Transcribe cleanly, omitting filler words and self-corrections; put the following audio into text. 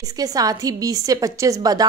इसके साथ ही 20 से 25 बादाम।